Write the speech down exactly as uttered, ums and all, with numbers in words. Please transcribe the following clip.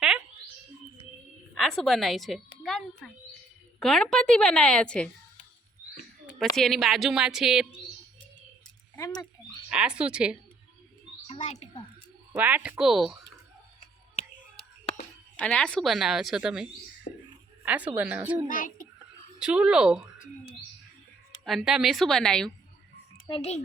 હે, આ શું બનાવ્યું છે? ગણપતિ. ગણપતિ બનાવ્યા છે. પછી એની બાજુમાં છે? રમકડા. આ શું છે? વાટકો. વાટકો. અને આ શું બનાવો છો તમે? આ શું બનાવો છો? ચૂલો. અને તમે શું બનાવ્યું? બધી.